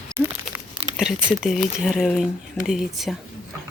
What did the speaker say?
39 гривень. Дивіться.